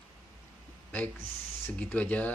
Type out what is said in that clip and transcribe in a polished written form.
Baik, segitu aja.